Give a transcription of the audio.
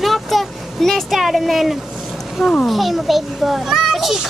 Knocked the nest out and then came a baby bird. But she